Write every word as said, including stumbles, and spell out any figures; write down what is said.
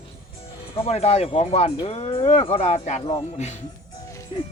เขาไม่ได้ด่าเจ้าของบ้านเด้อเขาด่าจาดรองหมด